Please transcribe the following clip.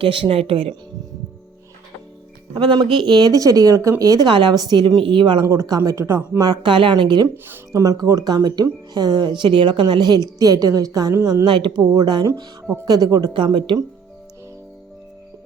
ആയിട്ട് വരും. അപ്പോൾ നമുക്ക് ഏത് ചെടികൾക്കും ഏത് കാലാവസ്ഥയിലും ഈ വളം കൊടുക്കാൻ പറ്റും കേട്ടോ. മഴക്കാലമാണെങ്കിലും നമ്മൾക്ക് കൊടുക്കാൻ പറ്റും. ചെടികളൊക്കെ നല്ല ഹെൽത്തി ആയിട്ട് നിൽക്കാനും നന്നായിട്ട് പൂവിടാനും ഒക്കെ ഇത് കൊടുക്കാൻ പറ്റും.